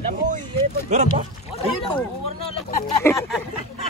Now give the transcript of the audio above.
Meron pa? Ayun o.